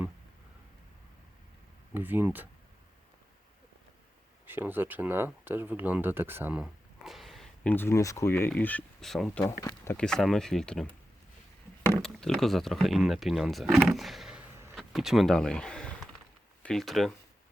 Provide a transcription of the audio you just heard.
Gwint się zaczyna, też wygląda tak samo. Więc wnioskuję, iż są to takie same filtry, tylko za trochę inne pieniądze. Idźmy dalej. Filtry.